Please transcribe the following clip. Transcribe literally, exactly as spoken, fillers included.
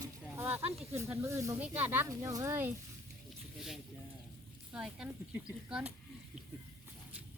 เพราะว่าขั้นสิขึ้นพันมืออื่นบ่มีกล้าดำพี่น้องเอ้ย ซอยกันอีกก่อน